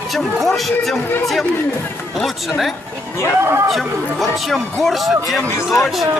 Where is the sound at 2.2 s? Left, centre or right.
Centre.